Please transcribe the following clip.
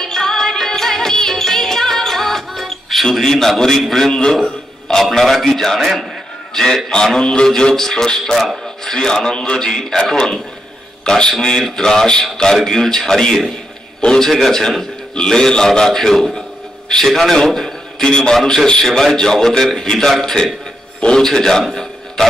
সুধী নাগরিকবৃন্দ, আপনারা কি জানেন যে আনন্দযোগ স্রষ্টা শ্রী আনন্দজি এখন কাশ্মীর, দ্রাস, কার্গিল ছাড়িয়ে পৌঁছে গেছেন লে লাদাখেও। সেখানেও তিনি মানুষের সেবায় জগতের হিতার্থে পৌঁছে যান। তার।